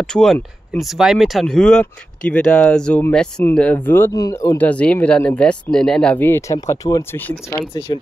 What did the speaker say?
Temperaturen in 2 Metern Höhe, die wir da so messen würden. Und da sehen wir dann im Westen in NRW Temperaturen zwischen 20 und